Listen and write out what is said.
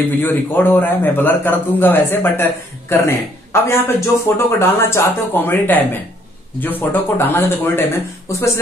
Video record हो रहा है, मैं ब्लर कर दूंगा वैसे, बट करने हैं। अब यहाँ पे जो फोटो को डालना चाहते हो कॉमेडी टाइप में, जो फोटो को डालना चाहते हो कॉमेडी टाइप में, उस पर।